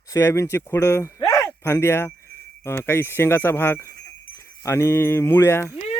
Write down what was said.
सोयाबीनचे खोडं, फांद्या, काही शेंगाचा भाग आणि मुळ्या.